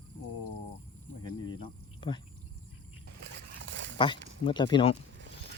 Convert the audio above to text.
โอ้ บ่เห็นอีหลีเนาะ ไป ไป หมดแล้วพี่น้อง